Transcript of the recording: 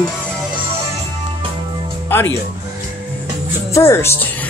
Audio. The first